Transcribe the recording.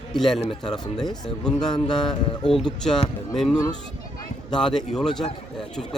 İlerleme tarafındayız. Bundan da oldukça memnunuz. Daha da iyi olacak. Çocuklar.